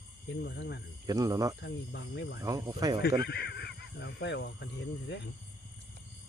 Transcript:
เห็นบ่ทั้งนั้น เห็นแล้วเนาะ ทางนี้บังไม่ไหว เอาไฟออกกัน เราไฟออกกันเห็นสิเด้